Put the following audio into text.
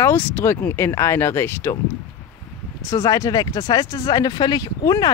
Rausdrücken in eine Richtung. Zur Seite weg. Das heißt, es ist eine völlig